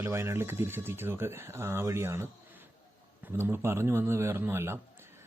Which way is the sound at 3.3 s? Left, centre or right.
Right.